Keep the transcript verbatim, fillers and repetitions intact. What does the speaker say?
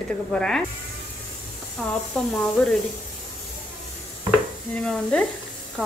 எடுத்துக்க போகிறேன். ஆப்ப மாவு ரெடி. இனிமேல் வந்து.